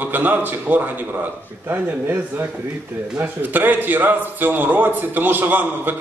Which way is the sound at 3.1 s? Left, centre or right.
Right.